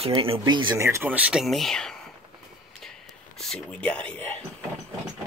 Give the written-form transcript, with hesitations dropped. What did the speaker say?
There ain't no bees in here. It's going to sting me. Let's see what we got here.